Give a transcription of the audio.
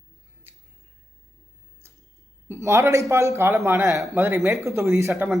மாரடைப்பால் காலமான மதுரை மேற்கு தொகுதி சட்டமன்ற.